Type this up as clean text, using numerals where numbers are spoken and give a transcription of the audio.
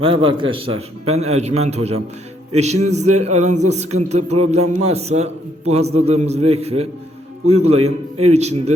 Merhaba arkadaşlar, ben Ercüment Hocam. Eşinizle aranızda sıkıntı, problem varsa bu hazırladığımız vefki uygulayın. Ev içinde.